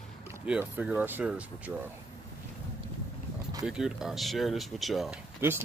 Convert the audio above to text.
Yeah, I figured I'd share this with y'all. I figured I'd share this with y'all. This